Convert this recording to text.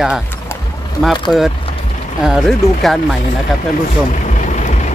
มาเปิด ฤดูกาลใหม่นะครับท่านผู้ชม